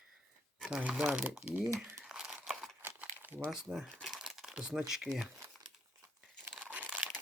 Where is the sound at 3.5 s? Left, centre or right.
Centre.